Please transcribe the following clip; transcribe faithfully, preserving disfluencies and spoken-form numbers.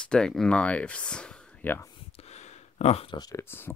Steak Knives. Ja. Ach, da steht's.